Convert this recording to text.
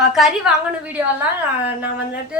கறி வாங்கின வீடியோலாம் நான் வந்துட்டு.